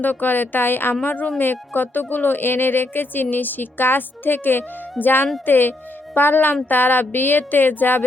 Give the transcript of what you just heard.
করে, তাই আমার রুমে কতগুলো এনে রেখেছি। নিশি কাছ থেকে জানতে পারলাম তারা বিয়েতে যাবে।